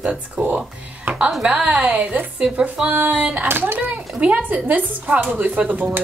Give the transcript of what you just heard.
That's cool. All right, that's super fun. I'm wondering, we have to, this is probably for the balloon.